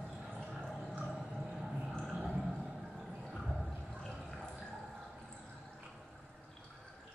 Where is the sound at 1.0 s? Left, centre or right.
Centre.